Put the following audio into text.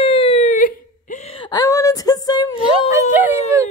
I wanted to say more. I can't even.